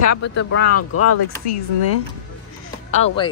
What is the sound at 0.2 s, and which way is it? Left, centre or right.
Speech, left.